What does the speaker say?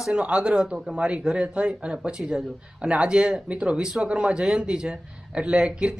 એનો આગ્રહ હતો કે મારી ઘરે થઈ અને પછી જાજો. અને આજે મિત્રો વિશ્વકર્મા જયંતિ છે, એટલે કીર્તિ.